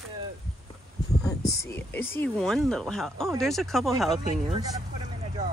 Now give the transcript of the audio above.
Let's see. I see one little jalapeno. Oh, there's a couple jalapenos.